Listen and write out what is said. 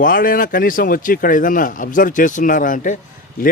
వాళ్ళైనా కనీసం వచ్చి ఇక్కడ ఏదైనా అబ్జర్వ్ చేస్తున్నారా అంటే.